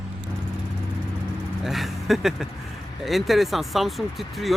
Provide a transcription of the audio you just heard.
Enteresan, Samsung titriyor.